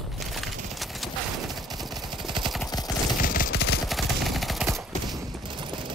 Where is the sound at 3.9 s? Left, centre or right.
Centre.